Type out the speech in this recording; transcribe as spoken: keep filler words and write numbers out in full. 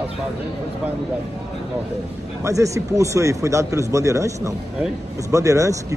As fazendas foram espalhando no Nordeste. Mas esse pulso aí foi dado pelos bandeirantes, não? Hein? Os bandeirantes que